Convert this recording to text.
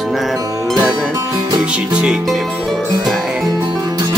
911 if she'd take me for a ride.